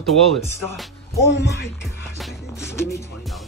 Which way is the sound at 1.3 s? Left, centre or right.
Left.